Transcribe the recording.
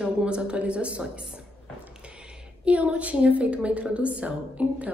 Algumas atualizações. E eu não tinha feito uma introdução, então.